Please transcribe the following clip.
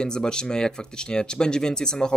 Więc zobaczymy, jak faktycznie, czy będzie więcej samochodów.